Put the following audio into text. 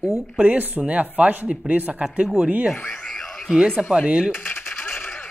O preço, né, a faixa de preço, a categoria que esse aparelho.